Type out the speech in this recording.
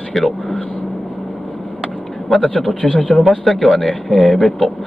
けど、またちょっと駐車場の場所だけはね、別途。